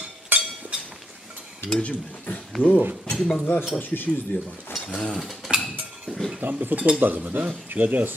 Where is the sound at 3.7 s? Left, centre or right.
Left.